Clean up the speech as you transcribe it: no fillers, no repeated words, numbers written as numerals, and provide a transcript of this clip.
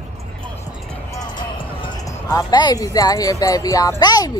Our babies out here, baby. Our baby.